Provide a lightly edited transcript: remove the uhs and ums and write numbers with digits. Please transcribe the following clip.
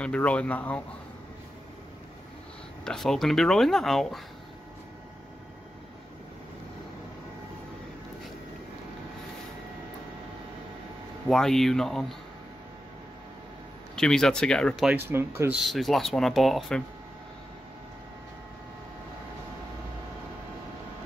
Going to be rowing that out. Defo going to be rowing that out. Why are you not on? Jimmy's had to get a replacement because his last one I bought off him.